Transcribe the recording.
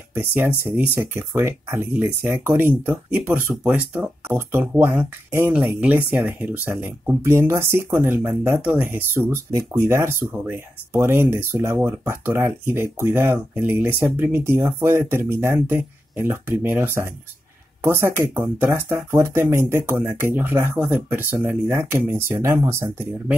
Especial se dice que fue a la iglesia de Corinto y por supuesto apóstol Juan en la iglesia de Jerusalén, cumpliendo así con el mandato de Jesús de cuidar sus ovejas. Por ende, su labor pastoral y de cuidado en la iglesia primitiva fue determinante en los primeros años, cosa que contrasta fuertemente con aquellos rasgos de personalidad que mencionamos anteriormente.